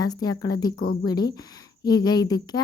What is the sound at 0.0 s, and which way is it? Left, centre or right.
A woman's voice, centre.